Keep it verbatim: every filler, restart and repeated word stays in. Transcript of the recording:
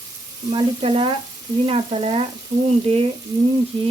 மல்லித்தழை, புதினாத்தழை, பூண்டு, இஞ்சி.